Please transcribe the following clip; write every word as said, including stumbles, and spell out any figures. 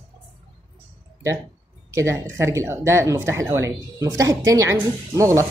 ده كده الخارج الأ... ده المفتاح الأولاني. المفتاح الثاني عندي مغلق.